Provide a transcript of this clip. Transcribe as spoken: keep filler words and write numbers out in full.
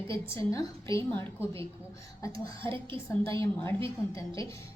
ಕೊರಗಜ್ಜನ pray ಮಾಡ್ಕೋಬೇಕು ಅಥವಾ ಹರಕೆ ಸಂದಾಯ ಮಾಡಬೇಕು ಅಂತಂದರೆ.